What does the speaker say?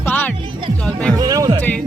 Park জলপাইগুড়ির।